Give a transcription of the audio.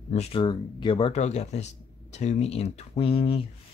Mr. Gilberto got this to me in 20.